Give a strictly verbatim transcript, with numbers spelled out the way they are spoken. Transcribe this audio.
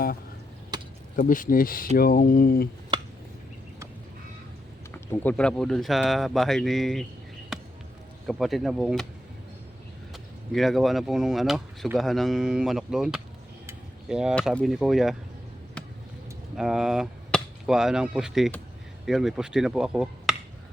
Ka-business, yung tungkol pala po dun sa bahay ni kapatid na Bong, ginagawa na po nung ano, sugahan ng manok doon. Kaya sabi ni Kuya, ah, kuhaan ng poste. Yan, may poste na po ako.